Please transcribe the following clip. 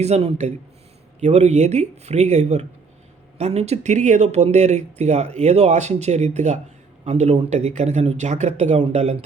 Reason ఉంటుంది. ఎవరు ఏది ఫ్రీగా ఇవ్వరు. దాని నుంచి తిరిగి ఏదో పొందే రీతిగా, ఏదో ఆశించే రీతిగా అందులో ఉంటుంది. కనుక నువ్వు జాగ్రత్తగా ఉండాలంతే.